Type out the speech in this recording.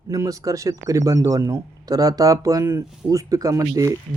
नमस्कार शेतकरी बांधवांनो, तर आता आपण ऊस पिकामध्ये.